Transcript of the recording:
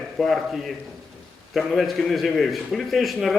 Партії. Тарновецький не з'явився. Політична